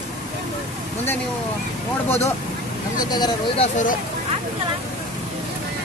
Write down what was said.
ಮುಂದೆ ನೀವು ನೋಡ್ಬೋದು, ನಮ್ಮ ಜೊತೆ ಇದ್ದಾರೆ ರೋಹಿದಾಸ್ ಅವರು.